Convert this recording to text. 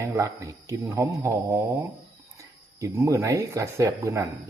งลักนี่ กินหอมๆ กินมื้อไหนก็แซ่บมื้อนั้น